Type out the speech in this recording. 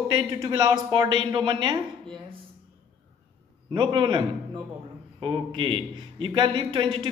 10 to 12 hours per day in Romania? Yes. No problem? No problem. Okay. You can live 22.